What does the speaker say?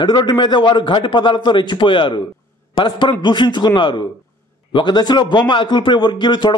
నడిరోడ్డు మీద వారు ఘాటి పదాలతో రెచ్చిపోయారు. పరస్పరం దూషించుకున్నారు. ఒక దశలో భూమా అఖిలప్రియ వర్గీయులు.